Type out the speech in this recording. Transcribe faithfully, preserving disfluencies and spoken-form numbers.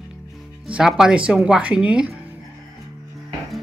Se aparecer um guaxinim.